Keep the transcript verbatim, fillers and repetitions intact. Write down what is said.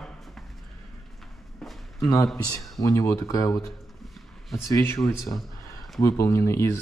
Надпись у него такая вот отсвечивается, выполнена из